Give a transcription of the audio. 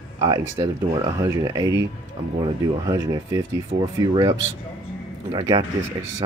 Instead of doing 180, I'm going to do 150 for a few reps. And I got this exercise.